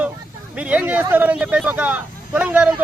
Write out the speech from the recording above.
మీరు ఏం చేస్తారు అని చెప్పేసి ఒక కులంగారంతో.